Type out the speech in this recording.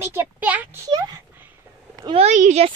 Make it back here. Really, you just